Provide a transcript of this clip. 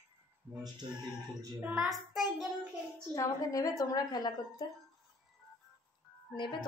Monster game খেলছি। Master game খেলছি। আমাকে নেবে তোমরা খেলা করতে? নেবে?